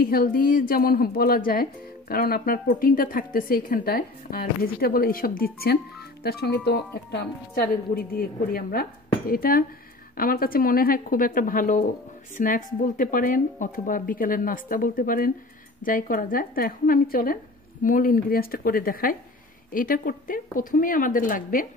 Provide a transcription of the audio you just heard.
Healthy যেমন বলা যায়, কারণ আপনার প্রোটিনটা থাকতেছে এইখানটায়, আর ভেজিটেবল এইসব দিচ্ছেন, তার সঙ্গে তো একটা চালের গুঁড়ি দিয়ে করি আমরা। এটা আমার কাছে মনে হয় খুব একটা ভালো স্ন্যাক্স বলতে পারেন, অথবা বিকালের নাস্তা বলতে পারেন, যাই করা যায়। তা এখন আমি চলেন মূল ইনগ্রিডিয়েন্টসটা করে দেখাই। এটা করতে প্রথমেই আমাদের লাগবে।